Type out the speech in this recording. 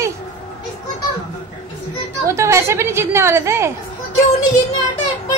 वो तो वैसे भी नहीं जीतने वाले थे। क्यों नहीं जीतने वाले?